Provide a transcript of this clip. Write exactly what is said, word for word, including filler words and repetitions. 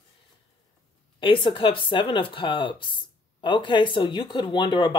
Ace of Cups, Seven of Cups. Okay, so you could wonder about.